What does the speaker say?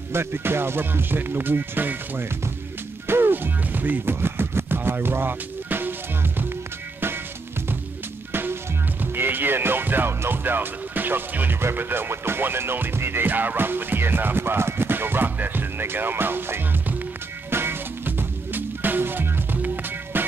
Metical representing the Wu-Tang Clan. Woo! The Fever. I Rock. Yeah, no doubt, no doubt. This is Chuck Jr. representing with the one and only DJ I-Rock for the year 95. Yo, rock that shit, nigga. I'm out. Peace.